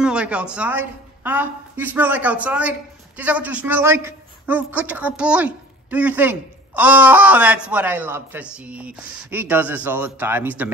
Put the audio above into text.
Smell like outside? Huh? You smell like outside? Is that what you smell like? Oh, good boy. Do your thing. Oh, that's what I love to see. He does this all the time. He's the